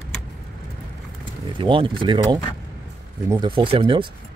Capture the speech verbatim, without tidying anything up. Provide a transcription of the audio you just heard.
If you want, you can just leave it alone. Remove the full seven mils.